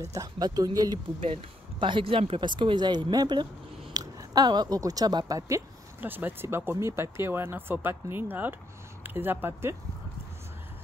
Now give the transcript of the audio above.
Batongeli poubelle par exemple, parce que oyo eza immeuble. Awa okotya bapapier, place bakomi papier wana, Verpackung, eza papier.